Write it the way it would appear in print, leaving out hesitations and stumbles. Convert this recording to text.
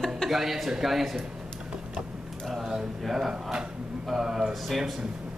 Gotta answer. Gotta answer. Yeah, Samson.